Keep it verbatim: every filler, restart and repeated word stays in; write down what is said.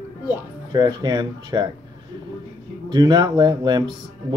Yes. Trash can, check. Do not let limps.